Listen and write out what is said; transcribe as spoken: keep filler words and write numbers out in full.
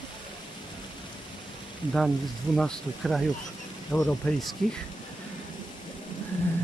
Dań z dwunastu krajów europejskich.